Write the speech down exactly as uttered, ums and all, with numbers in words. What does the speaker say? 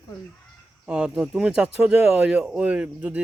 ও, তো তুমি চাচ্ছ যে ওই- ওই যদি।